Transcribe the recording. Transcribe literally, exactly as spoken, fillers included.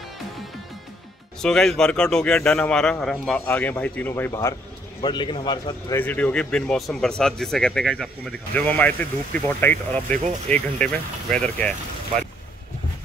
So guys workout हो गया done हमारा, और हम आ गए भाई तीनों भाई बाहर। बट लेकिन हमारे साथ ट्रेजेडी हो गई, बिन मौसम बरसात जिसे कहते हैं। गाइस आपको मैं दिखा, जब हम आए थे धूप थी बहुत टाइट, और अब देखो एक घंटे में वेदर क्या है। बारिश।